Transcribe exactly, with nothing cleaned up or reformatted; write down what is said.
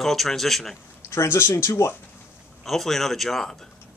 Called transitioning. Transitioning to what? Hopefully another job.